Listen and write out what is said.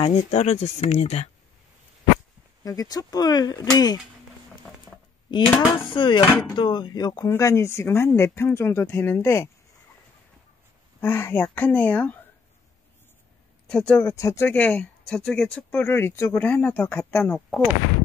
많이 떨어졌습니다. 여기 촛불이 이 하우스 여기 또 이 공간이 지금 한 4평 정도 되는데, 아, 약하네요. 저쪽에 촛불을 이쪽으로 하나 더 갖다 놓고.